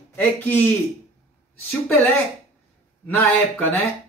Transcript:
É que se o Pelé, na época, né,